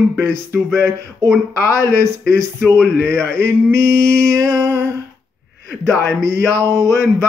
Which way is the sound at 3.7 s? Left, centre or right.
Right.